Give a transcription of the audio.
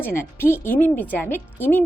비이민 비자 및 이민